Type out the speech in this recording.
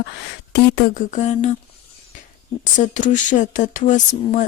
गगन सदृश तत्व.